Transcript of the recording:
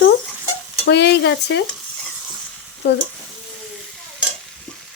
হয়েই গেছে। তো।